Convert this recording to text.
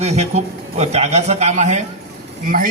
हे खूप त्यागाचं काम आहे. नाही.